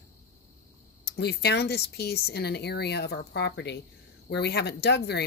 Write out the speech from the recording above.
We found this piece in an area of our property where we haven't dug very